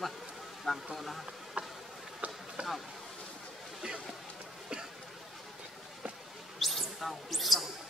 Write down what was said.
បាំងកូនណាអោតោទីសោ។